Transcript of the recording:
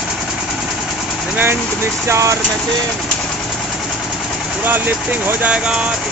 Cement mixture machine पूरा lifting हो जाएगा।